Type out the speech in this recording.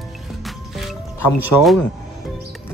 Thông số nè.